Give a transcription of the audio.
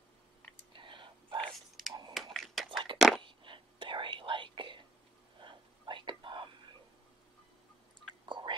But it's like a very like gray.